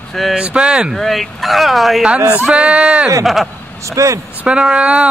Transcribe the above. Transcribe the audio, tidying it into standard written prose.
2, Spin! 3. Oh, yeah. And spin! Spin! Spin around!